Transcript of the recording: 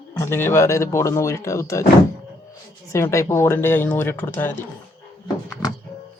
അല്ലെങ്കിൽ വേറെ ഏത് ബോർഡൊന്ന് ഊരിട്ട് കൊടുത്താൽ മതി. സെയിം ടൈപ്പ് ബോർഡിന്റെ കയ്യിൽ നിന്ന് ഊരിട്ട് കൊടുത്താൽ മതി.